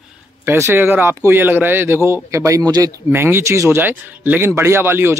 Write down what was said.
पैसे अगर आपको ये लग रहा है देखो कि भाई मुझे महंगी चीज़ हो जाए लेकिन बढ़िया वाली हो जाए।